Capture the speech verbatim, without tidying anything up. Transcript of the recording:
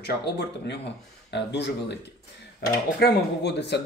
Хоча оберти в нього дуже великі. Окремо виводиться.